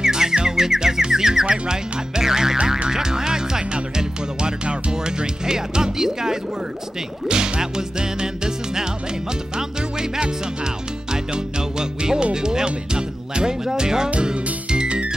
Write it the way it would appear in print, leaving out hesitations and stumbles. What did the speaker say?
I know it doesn't seem quite right. I'd better have the doctor check my eyesight. Now they're headed for the water tower for a drink. Hey, I thought these guys were extinct. That was then and this is now. They must have found their way back somehow. I don't know what we will do. There'll be nothing left when they are through.